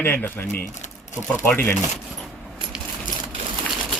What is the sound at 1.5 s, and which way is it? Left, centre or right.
Speech, left.